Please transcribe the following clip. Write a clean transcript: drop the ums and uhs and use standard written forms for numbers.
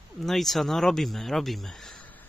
No i co, no robimy, robimy.